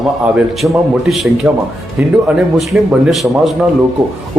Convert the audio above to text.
આવેલ, જેમાં મોટી સંખ્યામાં હિન્દુ અને મુસ્લિમ બંને સમાજના લોકો.